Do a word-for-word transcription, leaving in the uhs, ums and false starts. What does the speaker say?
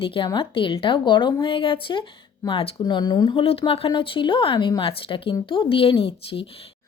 এদিকে আমার তেলটাও গরম হয়ে গেছে, মাছগুলো নুন হলুদ মাখানো ছিল, আমি মাছটা কিন্তু দিয়ে নিচ্ছি।